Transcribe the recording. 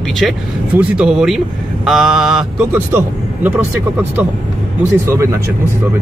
Piče, furt si to hovorím a kokot z toho, no proste kokot z toho. Musím si to objednať, chat, musím to objednať.